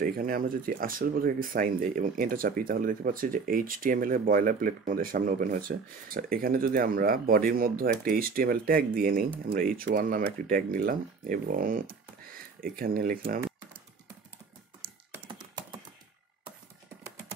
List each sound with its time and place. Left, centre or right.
0.0 s speech: right
14.8 s computer keyboard: centre